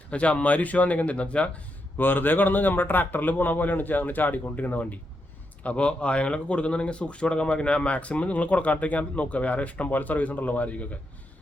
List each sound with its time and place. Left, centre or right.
0.1 s a man's voice: left
2.0 s speech: left
5.6 s a man's voice: left